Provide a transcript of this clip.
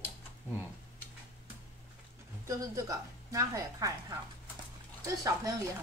就是这个，大家可以看一下，这小朋友也很。